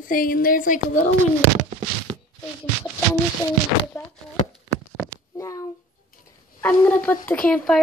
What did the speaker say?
Thing, and there's like a little window where you can put down your thing and put it back up. Now, I'm gonna put the campfire.